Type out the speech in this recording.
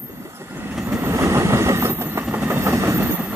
(no speech)